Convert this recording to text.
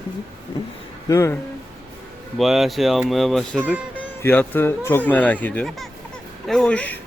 Değil mi? Bayağı şey almaya başladık. Fiyatı çok merak ediyorum. E hoş.